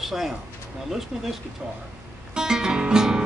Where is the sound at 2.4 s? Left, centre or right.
Centre.